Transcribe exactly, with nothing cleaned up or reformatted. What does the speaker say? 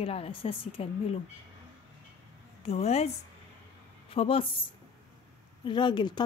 على أساس يكملوا جواز. فبص الراجل.